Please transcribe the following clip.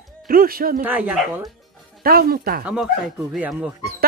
Truxa no Tá aí a cola? Tá ou não tá? Amostra aí pra eu ver, amostra.